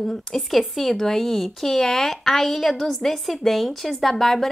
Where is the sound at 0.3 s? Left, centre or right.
Centre.